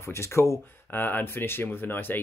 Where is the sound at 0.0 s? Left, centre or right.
Left.